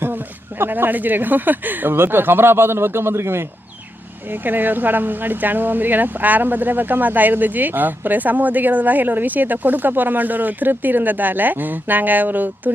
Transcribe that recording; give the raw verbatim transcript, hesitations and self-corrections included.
நல்லா தான் நடிச்சிருக்கோம். வெக்கம் கமரா பார்த்து வெக்கம் வந்திருக்குமே. ஏற்கனவே ஒரு படம் நடிச்ச அனுபவம் இருக்கு. ஏன்னா ஆரம்பத்தில் வெக்கமாக தான் இருந்துச்சு. ஒரு சமூகத்துக்கு ஒரு வகையில் ஒரு விஷயத்தை கொடுக்க போகிறோம்ன்ற ஒரு திருப்தி இருந்ததால நாங்கள் ஒரு துணி.